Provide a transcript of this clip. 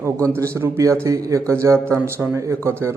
29 રૂપિયાથી 1371.